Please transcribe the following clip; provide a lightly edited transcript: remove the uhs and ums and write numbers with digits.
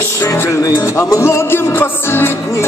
Решительный, а многим последний.